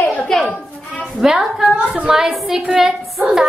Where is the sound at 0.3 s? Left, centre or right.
Centre.